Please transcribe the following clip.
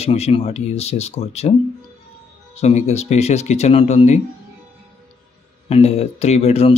Machine వాటి use చేసుకోవచ్చు. So మీకు స్పేషియస్ కిచెన్ ఉంటుంది అండ్ 3 బెడ్రూమ్స్.